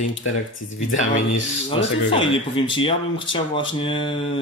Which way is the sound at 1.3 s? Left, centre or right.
Centre.